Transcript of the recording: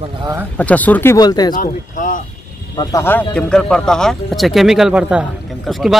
अच्छा, सुर्खी बोलते हैं इसको। पड़ता है, केमिकल पड़ता है। अच्छा, केमिकल पड़ता है। उसके बाद।